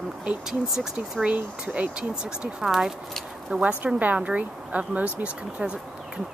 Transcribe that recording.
1863 to 1865, the western boundary of Mosby's